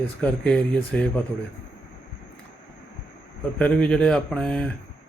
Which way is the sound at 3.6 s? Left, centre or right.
Centre.